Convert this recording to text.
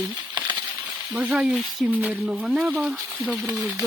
Бажаю всім мирного неба, доброго здоров'я.